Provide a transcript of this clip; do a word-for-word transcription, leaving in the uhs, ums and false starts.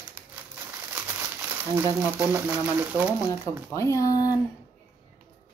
Hanggang mapuno na naman ito, mga kabayan.